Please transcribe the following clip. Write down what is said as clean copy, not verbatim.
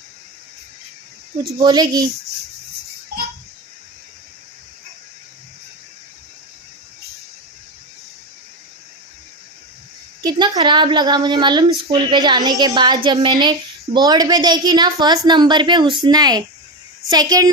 कुछ बोलेगी? कितना ख़राब लगा मुझे मालूम स्कूल पे जाने के बाद, जब मैंने बोर्ड पे देखी ना, फर्स्ट नंबर पे हुस्ना है, सेकंड।